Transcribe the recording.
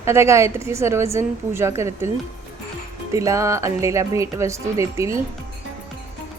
आता गायत्रीची सर्वजण पूजा करतील, तिला आणलेल्या भेटवस्तू देतील.